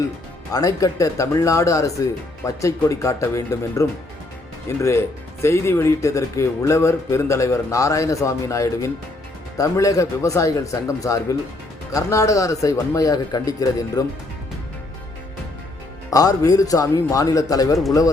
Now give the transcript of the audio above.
அணை கட்ட தமிழ்நாடு அரசு பச்சை கொடி காட்ட வேண்டும் என்றும் இன்று செய்தி வெளியிட்டதற்கு உழவர் பெருந்தலைவர் நாராயணசாமி நாயுடுவின் தமிழக விவசாயிகள் சங்கம் சார்பில் கர்நாடக அரசை வன்மையாக கண்டிக்கிறது என்றும் ஆர். வேலுசாமி மாநில தலைவர் உழவர்.